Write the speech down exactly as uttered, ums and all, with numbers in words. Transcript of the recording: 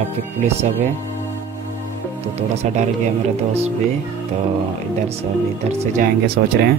Traffic police सब है, तो थोड़ा सा डर गया मेरा दोस्त भी। तो इधर से अभी इधर से जाएंगे सोच रहे हैं।